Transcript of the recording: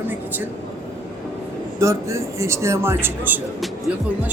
Için dörtlü HDMI çıkışı yapılmış.